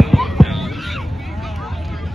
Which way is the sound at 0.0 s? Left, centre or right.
Centre.